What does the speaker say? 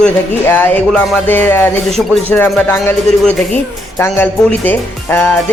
করে থাকি। এগুলো আমাদের নিজস্ব প্রতিষ্ঠানে আমরা টাঙ্গাইলে তৈরি করে থাকি, টাঙ্গাইল পৌলিতে।